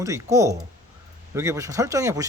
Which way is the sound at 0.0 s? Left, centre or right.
Centre.